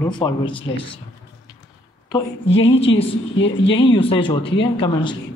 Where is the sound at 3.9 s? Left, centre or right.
Centre.